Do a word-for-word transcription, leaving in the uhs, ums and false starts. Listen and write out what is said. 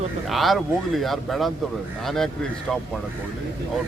ಯಾರು ಹೋಗ್ಲಿ, ಯಾರು ಬೇಡ ಅಂತವ್ರೆ. ನಾನು ಯಾಕ್ರಿ ಸ್ಟಾಪ್ ಮಾಡಕ್ ಹೋಗ್ಲಿ ಅವ್ರು?